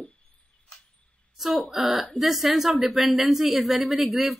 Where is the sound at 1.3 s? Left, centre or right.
Centre.